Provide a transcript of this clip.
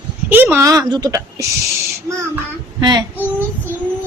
এই মা, জুতোটা, ইস। মামা। হ্যাঁ। ইংলিশ।